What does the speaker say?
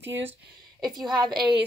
Confused. If you have a